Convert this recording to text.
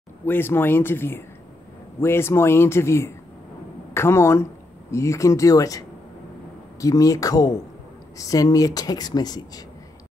Where's my interview? Where's my interview? Come on, you can do it. Give me a call. Send me a text message.